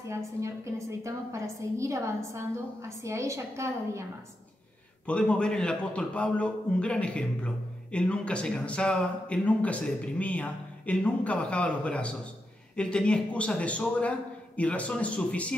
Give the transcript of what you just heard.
Señor, que necesitamos para seguir avanzando hacia ella cada día más. Podemos ver en el apóstol Pablo un gran ejemplo. Él nunca se cansaba, él nunca se deprimía, él nunca bajaba los brazos. Él tenía excusas de sobra y razones suficientes.